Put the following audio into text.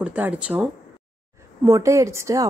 கொடுத்து அடித்தோம். மொட்டை அடிச்சுட்டு.